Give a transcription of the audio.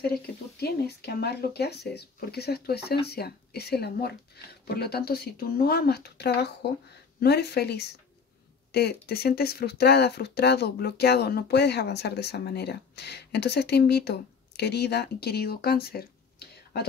Es que tú tienes que amar lo que haces, porque esa es tu esencia, es el amor. Por lo tanto, si tú no amas tu trabajo, no eres feliz. Te sientes frustrada, frustrado, bloqueado, no puedes avanzar de esa manera. Entonces te invito, querida y querido Cáncer, a